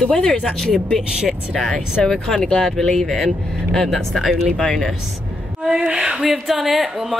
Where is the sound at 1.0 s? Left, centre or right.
Centre.